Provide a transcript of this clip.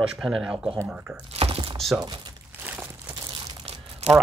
Brush pen and alcohol marker. So, all right.